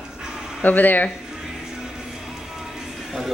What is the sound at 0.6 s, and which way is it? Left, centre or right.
Speech, left.